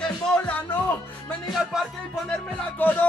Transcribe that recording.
Que mola, no. Venir al parque y ponerme la corona.